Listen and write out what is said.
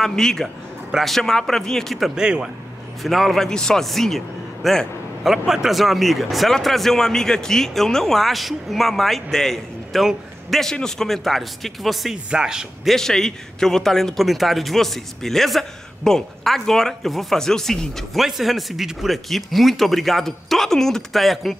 Amiga pra chamar pra vir aqui também, ué. Afinal, ela vai vir sozinha, né? Ela pode trazer uma amiga. Se ela trazer uma amiga aqui, eu não acho uma má ideia. Então, deixa aí nos comentários o que que vocês acham. Deixa aí que eu vou estar lendo o comentário de vocês, beleza? Bom, agora eu vou fazer o seguinte, eu vou encerrando esse vídeo por aqui. Muito obrigado a todo mundo que tá aí acompanhando.